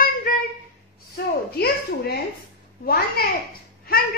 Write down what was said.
100. So dear students, 1 at 100.